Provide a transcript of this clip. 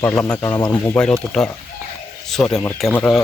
পারলাম না, কারণ আমার মোবাইল অতটা, সরি আমার ক্যামেরা।